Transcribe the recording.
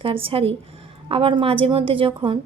ছাড়ি। আবার মাঝে মধ্যে যখন।